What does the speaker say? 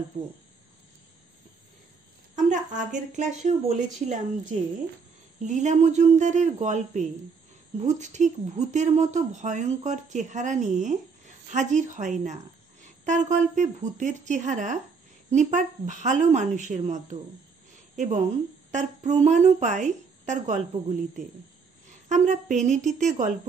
আমরা আগের ক্লাসেও বলেছিলাম যে লীলা মজুমদারের গল্পে ভূত ঠিক ভূতের মতো ভয়ঙ্কর চেহারা নিয়ে হাজির হয় না। তার গল্পে ভূতের চেহারা নিপাট ভালো মানুষের মতো এবং তার প্রমাণও পাই তার গল্পগুলিতে। আমরা পেনেটিতে গল্প।